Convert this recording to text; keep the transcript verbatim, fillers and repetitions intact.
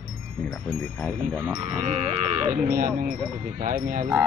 นี่แหละเพิ่นสิขายกันแล้วเนาะ เป็นเมียหนึ่งก็สิขายเมียลูก